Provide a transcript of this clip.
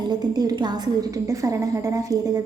തൈലത്തിന്റെ ഒരു ക്ലാസ് കേട്ടിട്ടുണ്ട്. ഭരണഘടനാ ഭേദഗതി.